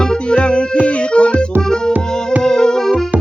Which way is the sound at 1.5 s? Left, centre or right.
Right.